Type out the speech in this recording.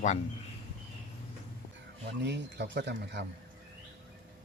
วันนี้เราก็จะมาทำ